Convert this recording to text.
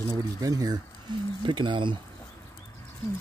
Nobody's been here picking at them.